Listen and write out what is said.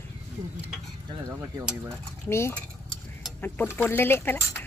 นั่นแหละดอกกระเจียวมีบ่นะ มี มันปนๆ เละๆ ไปละ